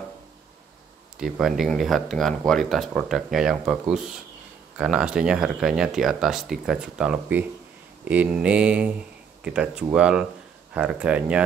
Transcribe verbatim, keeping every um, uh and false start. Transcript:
Dibanding lihat dengan kualitas produknya yang bagus, karena aslinya harganya di atas tiga juta lebih. Ini kita jual harganya.